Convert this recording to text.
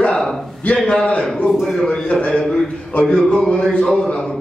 बिहान रोग गरेर यो रोग भन्दाखेरि सबभन्दा राम्रो।